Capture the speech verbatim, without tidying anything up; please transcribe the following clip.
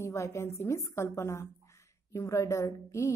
Y, fancy means Kalpana. Embroidered, E.